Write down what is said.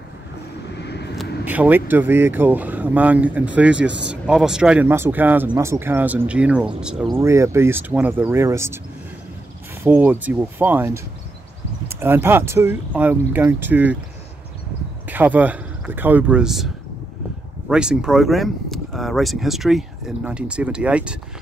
collector vehicle among enthusiasts of Australian muscle cars and muscle cars in general. It's a rare beast, one of the rarest Fords you will find. In part two, I'm going to cover the Cobra's racing program, racing history in 1978.